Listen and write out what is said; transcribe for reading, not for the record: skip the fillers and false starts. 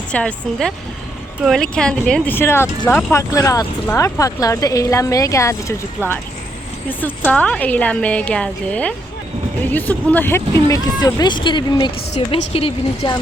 İçerisinde böyle kendilerini dışarı attılar, parklara attılar. Parklarda eğlenmeye geldi çocuklar. Yusuf da eğlenmeye geldi. Yusuf buna hep binmek istiyor. 5 kere binmek istiyor. 5 kere bineceğim.